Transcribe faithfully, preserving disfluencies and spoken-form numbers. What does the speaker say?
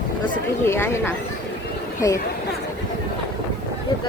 जसं की हे आहे ना, हे.